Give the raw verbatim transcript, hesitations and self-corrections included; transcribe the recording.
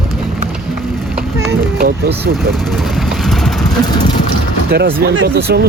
No to, to super było. Teraz wiem, po co są.